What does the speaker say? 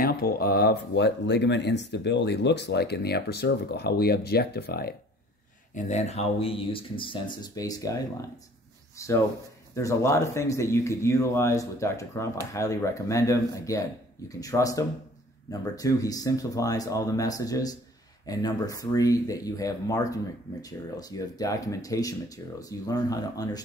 Example of what ligament instability looks like in the upper cervical, how we objectify it, and then how we use consensus-based guidelines. So there's a lot of things that you could utilize with Dr. Crump. I highly recommend him. Again, you can trust him. Number two, he simplifies all the messages. And number three, that you have marketing materials, you have documentation materials, you learn how to understand.